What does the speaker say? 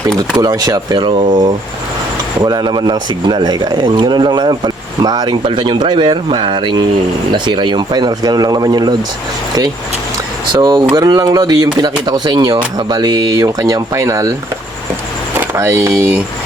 Pindot ko lang siya pero wala naman ng signal eh. Ayan, ganun lang naman. Maaring palitan yung driver, maaring nasira yung finals, ganun lang naman yung loads. Okay? So, ganun lang, Lodi, yung pinakita ko sa inyo. Bali, yung kanyang final ay